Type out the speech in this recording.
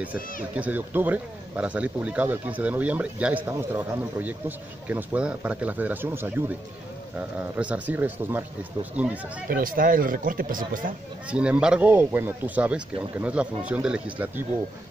El 15 de octubre, para salir publicado el 15 de noviembre, ya estamos trabajando en proyectos que nos pueda, para que la Federación nos ayude a resarcir estos índices. Pero está el recorte presupuestal. Sin embargo, bueno, tú sabes que aunque no es la función del legislativo